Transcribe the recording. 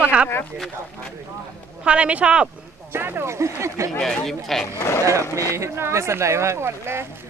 อะครับ เพราะอะไรไม่ชอบ นี่ไงยิ้มแฉ่ง มีเลสไนมาก